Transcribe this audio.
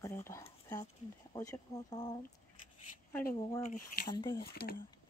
그래도 배 아픈데 어지러워서 빨리 먹어야겠어. 안 되겠어요.